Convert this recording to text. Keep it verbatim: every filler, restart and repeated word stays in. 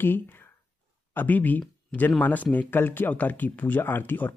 अभी भी जनमानस में कल्कि अवतार की पूजा आरती और।